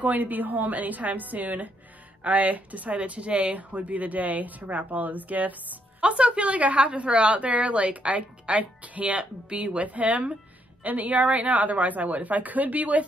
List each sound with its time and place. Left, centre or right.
0.0 s speech: right
5.9 s a woman's voice: right